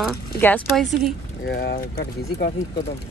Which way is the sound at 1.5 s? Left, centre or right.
Left.